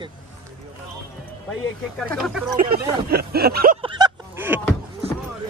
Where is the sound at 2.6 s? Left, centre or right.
Right.